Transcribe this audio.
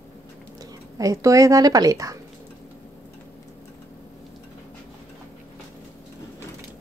Esto es darle paleta.